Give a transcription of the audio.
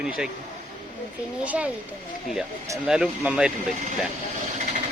ഫിനിഷാക്കി? Finish ആയിട്ടുണ്ട്. ഇല്ല, എന്നാലും നന്നായിട്ടുണ്ട് അല്ലേ?